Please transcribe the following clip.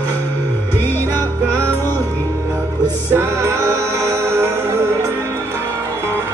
Di na ka mo hilak usab.